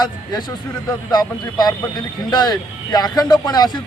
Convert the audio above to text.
आज यशस्वीरित्या तिथं आपण जी पार पडलेली खिंड आहे ती अखंडपणे अशीच.